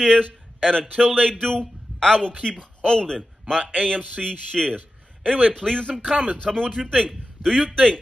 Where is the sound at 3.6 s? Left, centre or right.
Right.